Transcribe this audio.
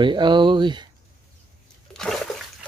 Ơi.